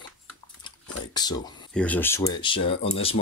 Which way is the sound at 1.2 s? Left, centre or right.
Centre.